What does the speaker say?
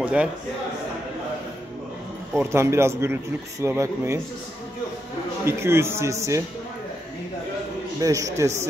Model. Ortam biraz gürültülü, kusura bakmayın. 200 cc 5 vitesli.